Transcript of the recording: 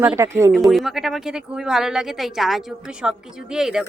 মাখাটা খেয়ে নিই। মুড়ি মাখাটা আমার খেতে খুবই ভালো লাগে, তাই চানাচুর সব কিছু দিয়ে এই দেখো।